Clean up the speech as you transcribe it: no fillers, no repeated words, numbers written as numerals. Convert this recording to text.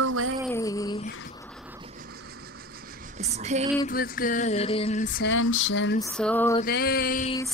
Way is paved with good intentions, so they